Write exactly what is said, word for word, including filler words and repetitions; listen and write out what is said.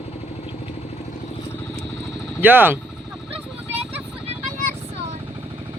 Jang.